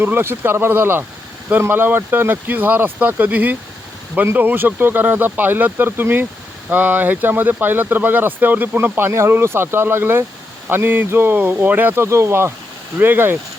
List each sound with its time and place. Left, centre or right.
0.0 s speech: right